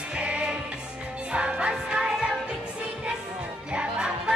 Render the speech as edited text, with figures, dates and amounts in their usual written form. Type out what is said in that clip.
Savas gaida biksītes.